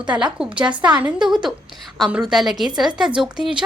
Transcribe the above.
अमृताला खूप जास्त आनंद होतो. अमृता लगेचच त्या जोगतिनीच्या.